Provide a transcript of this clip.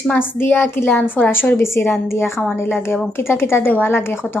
মাছ দিয়া কিলান ফরাসর বিচি রান্দিয়া খাওয়ানি লাগে এবং কিতা কিতা দেওয়া লাগে, কত।